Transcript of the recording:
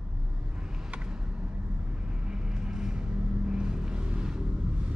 (no speech)